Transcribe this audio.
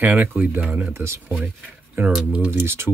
Mechanically done at this point. I'm going to remove these tools.